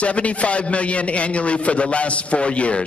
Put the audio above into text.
75 million annually for the last 4 years.